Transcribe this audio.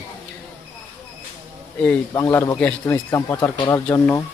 এই বাংলার বুকে এসেছিলেন ইসলাম প্রচার করার জন্য।